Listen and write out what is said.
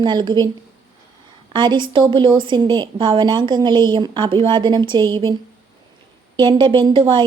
നൽകുവിൻ. അരിസ്തോബുലോസിന്റെ ഭവനാംഗങ്ങളെയും അഭിവാദനം ചെയ്യുവിൻ. എന്റെ ബന്ധുവായ